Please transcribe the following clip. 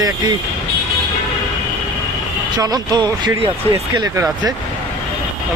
একটি চলন্ত সিঁড়ি আছে, এসকেলেটর আছে।